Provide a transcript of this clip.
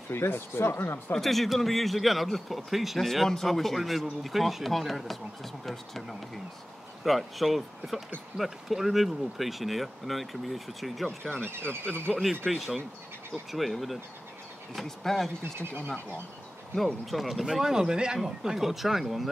This, so, hang on, If this is going to be used again, I'll just put a piece in here. This one's always I'll put a used. You removable piece in. can't get rid of this one because this one goes to Milton Keynes. Right, so if I put a removable piece in here, and then it can be used for two jobs, can't it? If I put a new piece on up to here with a... It's better if you can stick it on that one. No, I'm talking about the Oh, hang on a minute, hang on. I'll put a triangle on there.